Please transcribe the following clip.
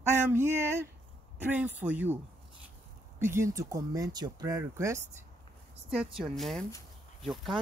I am here praying for you. Begin to comment your prayer request. State your name, your country.